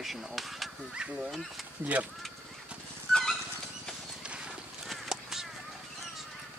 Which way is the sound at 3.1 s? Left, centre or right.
Centre.